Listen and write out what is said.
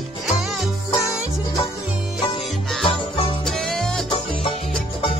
And Satan could leave me, and I was never.